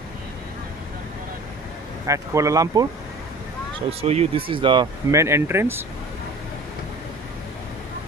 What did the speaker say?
At Kuala Lumpur. So I'll show you, this is the main entrance.